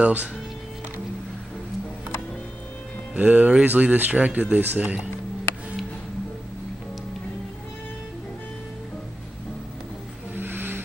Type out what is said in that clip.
They're easily distracted, they say.